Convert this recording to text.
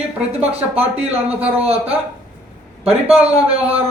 ప్రతిపక్ష పార్టీలు అన్న తర్వాత పరిపాలనా వ్యవహారం.